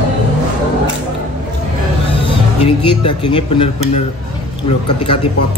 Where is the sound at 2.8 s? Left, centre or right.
Centre.